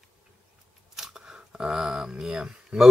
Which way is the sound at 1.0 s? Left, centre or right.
Centre.